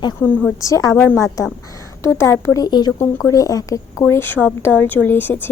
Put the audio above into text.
এখন হচ্ছে আবার মাতাম। তো তারপরে এরকম করে এক এক করে সব দল চলে এসেছে।